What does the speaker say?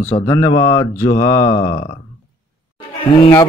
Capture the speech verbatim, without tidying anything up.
ଧନ୍ୟବାଦ, ଜୁହାର।